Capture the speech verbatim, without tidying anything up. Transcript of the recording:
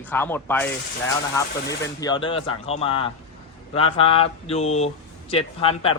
นค้าหมดไปแล้วนะครับ ตัวนี้เป็น pre-order สั่งเข้ามา ราคาอยู่